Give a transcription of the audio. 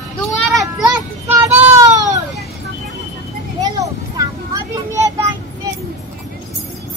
तुम्हारा 10 करोड़। ले लो अभी ये बैंक में।